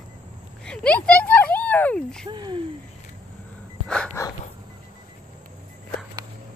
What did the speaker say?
These things are huge!